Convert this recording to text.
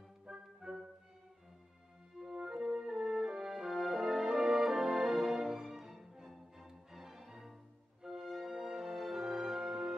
(no speech)